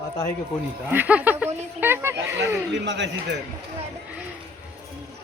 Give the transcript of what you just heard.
आता आहे का कोणी का? आता कोणीच नाही. टाकला मगाशी तर.